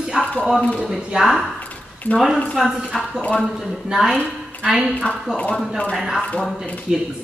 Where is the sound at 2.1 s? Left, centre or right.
Left.